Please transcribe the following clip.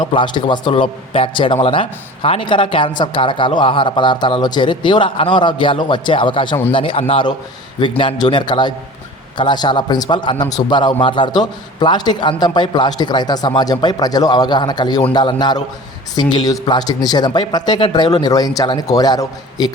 Plastic వస్తువుల్లో pack చేయడం వలన హానికర క్యాన్సర్ కారకాలు ఆహార పదార్థాలలో చేరి తీవ్ర అనారోగ్యాలు వచ్చే అవకాశం ఉందని అన్నారు. విజ్ఞాన్ జూనియర్ కళాశాల ప్రిన్సిపల్ అన్నం సుబ్బారావు మాట్లాడుతూ ప్లాస్టిక్ అంతంపై, ప్లాస్టిక్ రహిత సమాజంపై ప్రజలు అవగాహన కలిగి ఉండాలన్నారు. Single use plastic నిషేధంపై ప్రత్యేక డ్రైవ్లు నిర్వహించాలని కోరారు. ఈ